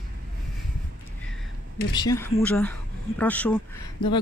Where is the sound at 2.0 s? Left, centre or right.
Centre.